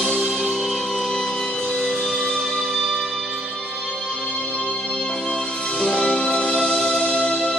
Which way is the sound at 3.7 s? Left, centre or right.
Left.